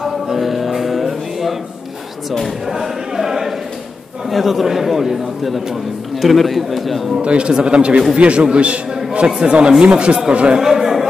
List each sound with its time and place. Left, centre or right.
0.0 s music: centre
2.6 s a sound: centre
4.3 s a man's voice: centre
7.2 s a man's voice: right
9.3 s speech: right
10.6 s chatter: centre